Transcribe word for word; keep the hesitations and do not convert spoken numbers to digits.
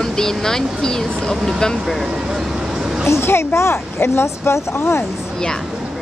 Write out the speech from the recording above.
On the nineteenth of November. He came back and lost both eyes. Yeah.